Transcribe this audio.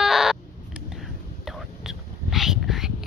Don't like.